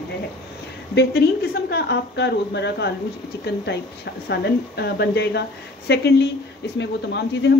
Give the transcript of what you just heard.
है। बेहतरीन किस्म का आपका रोज़मर्रा का आलू चिकन टाइप सालन बन जाएगा। सेकेंडली इसमें वो तमाम चीज़ें हम।